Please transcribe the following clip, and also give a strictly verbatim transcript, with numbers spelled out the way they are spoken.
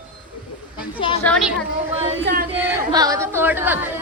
श्रावणी, भावाचं तोंड बघ.